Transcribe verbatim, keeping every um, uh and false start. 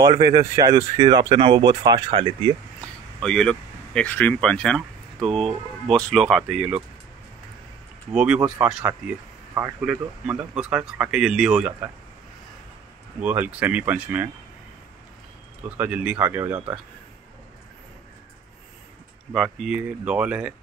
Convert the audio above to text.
Doll face है शायद उसके हिसाब से ना वो बहुत फास्ट खा लेती है। और ये लोग एक्सट्रीम पंच है ना, तो बहुत स्लो खाते हैं ये लोग। वो भी बहुत फास्ट खाती है, फास्ट बोले तो मतलब उसका खा के जल्दी हो जाता है। वो हल्के सेमी पंच में है तो उसका जल्दी खा के हो जाता है। बाकी ये डॉल है।